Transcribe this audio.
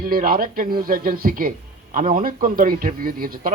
দিল্লির আরেকটা নিউজ এজেন্সিকে আমি অনেকক্ষণ ধরে ইন্টারভিউ দিয়েছি। তারা।